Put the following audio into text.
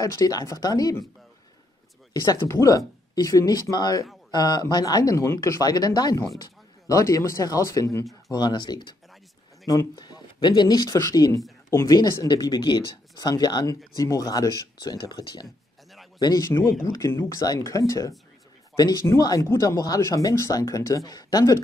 Steht einfach daneben. Ich sagte: Bruder, ich will nicht mal meinen eigenen Hund, geschweige denn deinen Hund. Leute, ihr müsst herausfinden, woran das liegt. Nun, wenn wir nicht verstehen, um wen es in der Bibel geht, fangen wir an, sie moralisch zu interpretieren. Wenn ich nur gut genug sein könnte, wenn ich nur ein guter moralischer Mensch sein könnte, dann wird